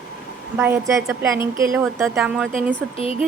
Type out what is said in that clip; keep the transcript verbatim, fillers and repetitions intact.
बाहेर जायचं प्लॅनिंग केलं होतं, त्यामुळे त्यांनी सुट्टी.